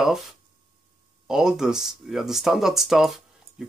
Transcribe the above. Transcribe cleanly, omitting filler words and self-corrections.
All this, yeah, the standard stuff you